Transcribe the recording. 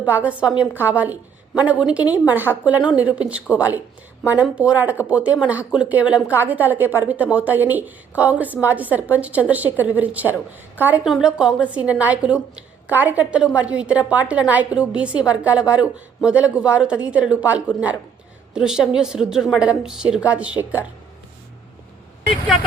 భాగస్వామ్యం కావాలి. మన ఉనికిని, మన హక్కులను నిరూపించుకోవాలి. మనం పోరాడకపోతే మన హక్కులు కేవలం కాగితాలకే పరిమితమవుతాయని కాంగ్రెస్ మాజీ సర్పంచ్ చంద్రశేఖర్ వివరించారు. కార్యక్రమంలో కాంగ్రెస్ సీనియర్ నాయకులు, కార్యకర్తలు మరియు ఇతర పార్టీల నాయకులు, బీసీ వర్గాల వారు మొదలగు వారు తదితరులు పాల్గొన్నారు. దృశ్యం న్యూస్, రుద్రూర్ మండలం, చిరుగాది శేఖర్. ఐక్యత.